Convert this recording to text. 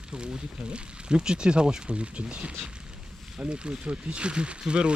저거 5GT 아니야? 6GT 사고 싶어. 6GT. 아니 그 저 DC 두 배로.